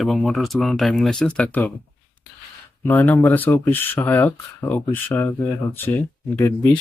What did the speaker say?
এবং মোটর চালানো driving licence থাকতে হবে। 9 নম্বর আছে অফিস সহায়ক। অফিস সহায়কের হচ্ছে গ্রেড বি।